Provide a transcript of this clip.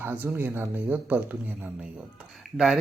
भाजून घेणार नाही आहोत, परतून घेणार नाही आहोत. डायरेक्ट.